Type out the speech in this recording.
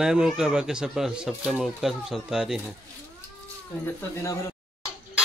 मौका, बाकी सबका मौका सब सरतारी है।